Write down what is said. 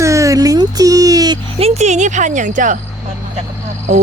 คือลิ้นจี่ ลิ้นจี่นี่พันธุ์หยังเจ้า พันธุ์จักรพรรดิ โอ